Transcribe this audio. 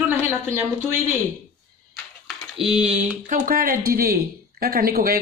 Ndĩrona hena tũnyamũ twĩrĩ. Ĩĩ, kau ka red rĩ, gaka nĩko.